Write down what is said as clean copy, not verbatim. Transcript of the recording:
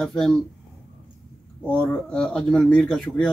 FM और अजमल मीर का शुक्रिया।